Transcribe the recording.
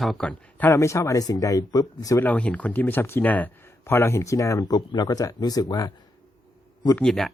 อบก่อน ถ้าเราไม่ชอบอะไรสิ่งใดปุ๊บสมมติเราเห็นคนที่ไม่ชอบขี้หน้า พอเราเห็นขี้หน้ามันปุ๊บเราก็จะรู้สึกว่า หงุดหงิดอะ